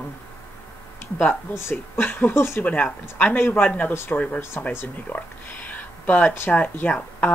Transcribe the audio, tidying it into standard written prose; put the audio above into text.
But we'll see. We'll see what happens. I may write another story where somebody's in New York. But yeah.